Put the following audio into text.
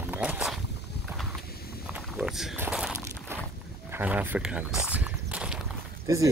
I'm not, but Pan-Africanist. This is.